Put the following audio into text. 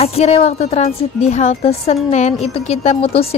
Akhirnya waktu transit di halte Senen itu kita mutusin